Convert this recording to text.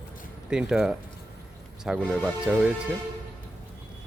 তিনটা ছাগলের বাচ্চা হয়েছে।